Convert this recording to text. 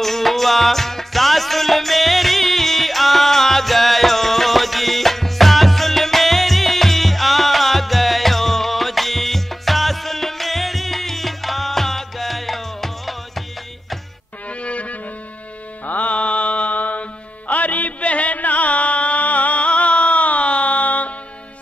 हुआ, सासुल मेरी आ गयो जी, सासुल मेरी आ गयो जी, सासुल मेरी आ गयो जी। हाँ, अरे बहना।